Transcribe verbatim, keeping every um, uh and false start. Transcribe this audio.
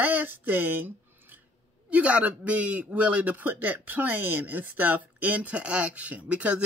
Last thing, you gotta be willing to put that plan and stuff into action, because